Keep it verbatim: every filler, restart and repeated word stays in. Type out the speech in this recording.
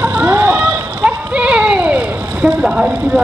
着地。近くで入りきる。